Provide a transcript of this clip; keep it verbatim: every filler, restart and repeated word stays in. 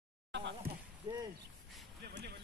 Bien.